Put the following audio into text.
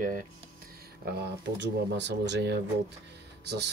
A pod zubama samozřejmě od zase.